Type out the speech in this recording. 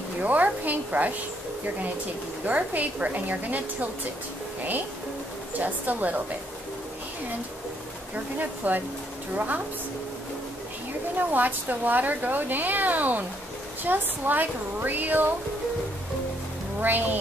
Your paintbrush, you're going to take your paper and you're going to tilt it, okay? Just a little bit. And you're going to put drops and you're going to watch the water go down, just like real rain.